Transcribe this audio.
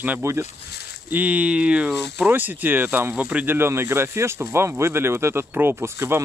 будет. И просите там в определенной графе, чтобы вам выдали вот этот пропуск. И вам